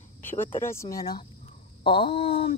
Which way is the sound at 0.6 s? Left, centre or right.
Centre.